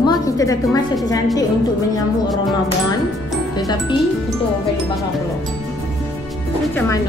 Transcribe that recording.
Rumah kita dah kemas cantik-cantik untuk menyambut Ramadan, tetapi kita balik barang pula. So, macam mana?